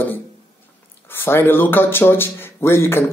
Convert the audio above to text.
Find a local church where you can.